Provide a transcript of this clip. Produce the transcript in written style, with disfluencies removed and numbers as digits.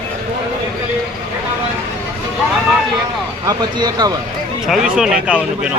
આ 25 51. 2651 રૂપિયાનો.